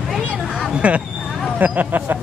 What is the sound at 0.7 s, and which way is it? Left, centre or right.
Speech, right.